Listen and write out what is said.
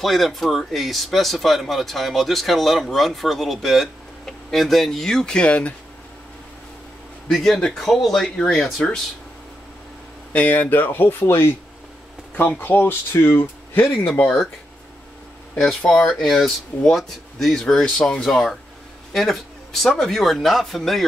Play them for a specified amount of time. I'll just kind of let them run for a little bit, and then you can begin to collate your answers and hopefully come close to hitting the mark as far as what these various songs are. And if some of you are not familiar